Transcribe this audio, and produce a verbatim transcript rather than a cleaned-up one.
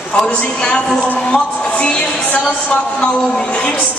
Houden zich klaar voor mat vier, Zelfslag Naomi Riemst.